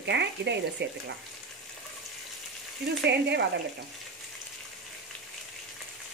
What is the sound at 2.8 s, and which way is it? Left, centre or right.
Speech, right.